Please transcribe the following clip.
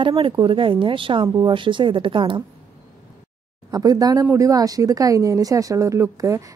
അരമണിക്കൂർ കഴിഞ്ഞ് shampoo wash ചെയ്തിട്ട് കാണാം. അപ്പോൾ ഇതാണ് മുടി വാഷ് ചെയ്ത് കഴിഞ്ഞതിന് ശേഷമുള്ളൊരു ലുക്ക്.